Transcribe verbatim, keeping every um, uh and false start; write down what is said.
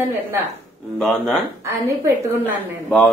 విన్నా. బాగుందా అని పెట్టుకున్నాను నేను. బాగుంది.